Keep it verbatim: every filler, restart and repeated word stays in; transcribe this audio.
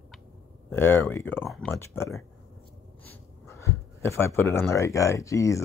There we go. Much better. If I put it on the right guy. Jesus.